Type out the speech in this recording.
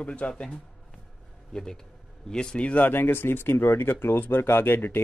चाहते हैं, ये देखें, ये स्लीव्स आ जाएंगे, स्लीव्स की एम्ब्रॉयडरी का क्लोज वर्क आ गया, डिटेल।